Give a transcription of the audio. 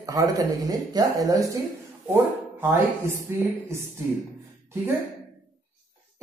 Hard करने के लिए क्या, एलॉय स्टील और high speed steel, ठीक है।